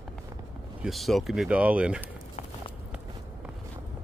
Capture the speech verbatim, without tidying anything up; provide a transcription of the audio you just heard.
Just soaking it all in.